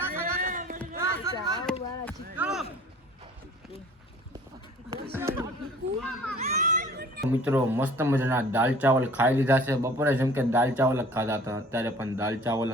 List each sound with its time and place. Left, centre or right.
0.3 s run: right
0.9 s music: centre
2.4 s a sound: centre
4.9 s chatter: centre
6.0 s children playing: centre
6.4 s children playing: right
7.3 s speech: centre